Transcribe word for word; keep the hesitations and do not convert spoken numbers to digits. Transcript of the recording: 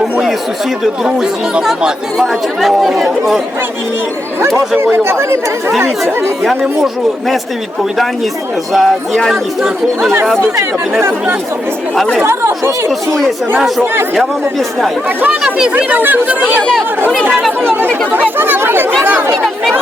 Мої сусіди, друзі, батько е, і теж воював. Дивіться, я не можу нести відповідальність за діяльність Верховної Ради чи Кабінету міністрів. Але що стосується нашого, я вам об'ясняю. Що нас і зіра? Коли треба було робити.